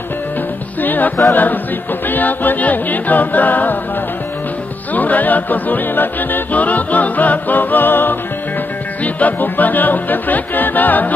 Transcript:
Si hasara riziki pia kwenye kidonda. Sura yako nzuri, lakini vurugu zako zitakufanya uteseke na.